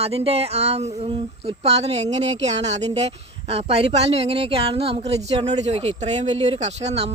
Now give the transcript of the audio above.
അതിന്റെ ആ ഉൽപ്പാദനം എങ്ങനെയൊക്കെയാണ്, അതിന്റെ പരിപാലനം എങ്ങനെയൊക്കെയാണെന്ന് നമുക്ക് റിജിച്ചേട്ടനോട് ചോദിക്കാം. ഇത്രയും വലിയൊരു കർഷകൻ.